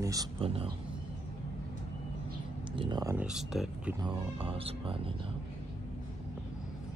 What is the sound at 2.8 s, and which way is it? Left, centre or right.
Speech, centre.